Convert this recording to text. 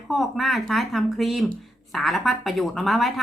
พอกหน้าใช้ทำครีม สารพัดประโยชน์เอามาไว้ท